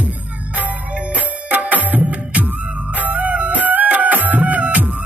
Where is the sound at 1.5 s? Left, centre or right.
Right.